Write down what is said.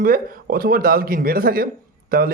অথবা ডাল কিনবে, এটা থাকে। তাহলে।